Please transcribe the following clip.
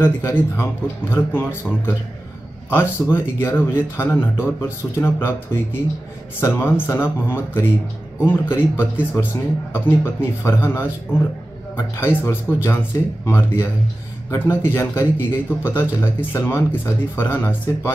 अधिकारी धामपुर भरत कुमार सोनकर। आज सुबह 11 बजे थाना नहटौर पर सूचना प्राप्त हुई कि सलमान सनाफ मोहम्मद करीम उम्र करीब 32 वर्ष ने अपनी पत्नी फरहा नाज उम्र 28 वर्ष को जान से मार दिया है। घटना की जानकारी की गई तो पता चला कि सलमान की शादी फरहा नाज से 5